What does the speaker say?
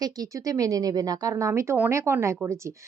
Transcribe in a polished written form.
কিছুতে মেনে নেবে না। কারণ আমি তো অনেক অন্যায় করেছি।